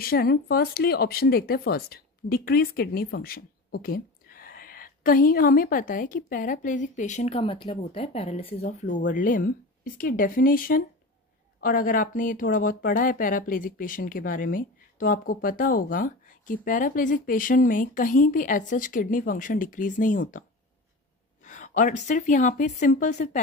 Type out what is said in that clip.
Firstly option देखते हैं। First, decrease kidney function. Okay, कहीं हमें पता है कि पैराप्लेजिक पेशेंट का मतलब होता है paralysis of lower limb. इसकी डेफिनेशन, और अगर आपने थोड़ा बहुत पढ़ा है पैराप्लेजिक पेशेंट के बारे में तो आपको पता होगा कि पैराप्लेजिक पेशेंट में कहीं भी as such kidney function decrease नहीं होता, और सिर्फ यहाँ पे सिंपल सिर्फ।